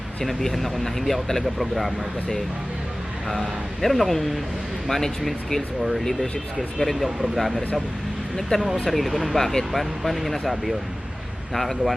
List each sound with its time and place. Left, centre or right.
0.3 s speech: centre
3.2 s speech: centre
8.4 s speech: centre
8.9 s speech: centre